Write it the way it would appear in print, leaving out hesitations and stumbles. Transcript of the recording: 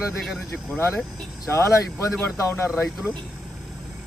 దగ్గర నుంచి కొనాలి. చాలా ఇబ్బంది పడుతూ ఉన్నారు రైతులు.